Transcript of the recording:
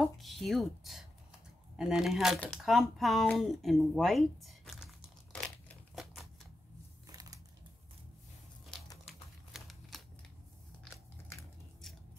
Cute. And then it has the compound in white.